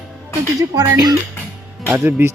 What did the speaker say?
তো কিছু করার নেই। আজ।